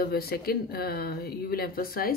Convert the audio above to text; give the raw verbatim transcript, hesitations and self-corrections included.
The second, uh, you will emphasize.